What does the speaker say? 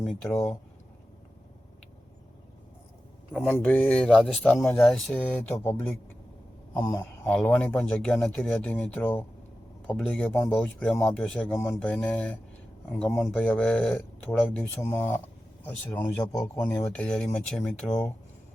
મિત્રો. ગમનભાઈ રાજસ્થાનમાં જાય છે તો પબ્લિક આમ હાલવાની પણ જગ્યા નથી રહેતી મિત્રો. પબ્લિકે પણ બહુ જ પ્રેમ આપ્યો છે ગમનભાઈને. ગમનભાઈ હવે થોડાક દિવસોમાં બસ રણુજા પહોંચવાની હવે તૈયારીમાં છે મિત્રો.